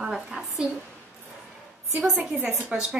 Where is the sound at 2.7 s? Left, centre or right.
Centre.